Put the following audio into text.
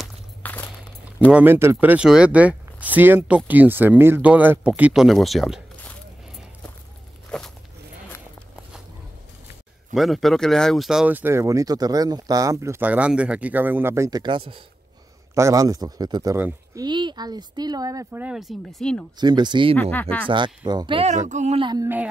Nuevamente el precio es de 115,000 dólares, poquito negociable. Bueno, espero que les haya gustado este bonito terreno. Está amplio, está grande. Aquí caben unas 20 casas. Está grande este terreno. Y al estilo Ever Forever, sin vecinos. Sin vecinos, exacto. Pero con una mega